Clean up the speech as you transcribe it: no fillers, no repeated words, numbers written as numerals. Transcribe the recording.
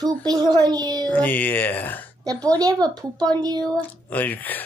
Pooping on you. Yeah. The bird ever poop on you? Like.